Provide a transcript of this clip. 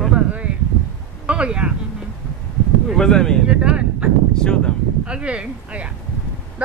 Hold on, wait. Oh yeah. What does that mean? You're done. Show them. Okay. Oh yeah.